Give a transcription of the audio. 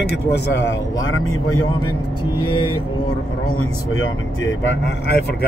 Think it was Laramie, Wyoming TA or Rawlins, Wyoming TA, but I forgot.